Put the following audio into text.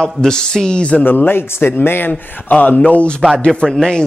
The seas and the lakes that man knows by different names.